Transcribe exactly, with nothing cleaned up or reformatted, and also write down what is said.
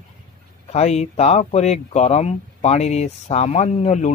ଖାଇ ତାପରେ ଗରମ ପାଣିରେ ସାମାନ୍ୟ ଲୁଣ।